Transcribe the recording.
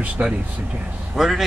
Studies suggest. Where do they